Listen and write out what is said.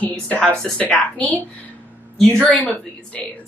He used to have cystic acne. You dream of these days.